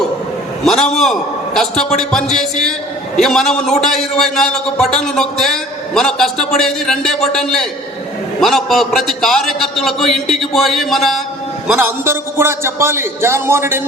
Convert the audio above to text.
మనము కష్టపడి పనిచేసి ఈ మనము 124 బటన్లు నొక్కితే మనం కష్టపడేది రెండే బటన్లే. మన ప్రతి కార్యకర్తలకు ఇంటికి పోయి మన అందరికి కూడా చెప్పాలి, జగన్మోహన్ రెడ్డి.